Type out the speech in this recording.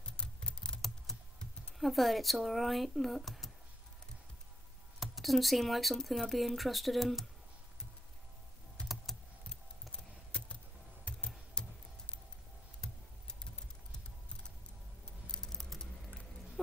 I've heard it's alright, but doesn't seem like something I'd be interested in.